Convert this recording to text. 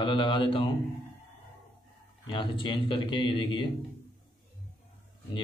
लगा देता हूँ यहाँ से चेंज करके। ये देखिए।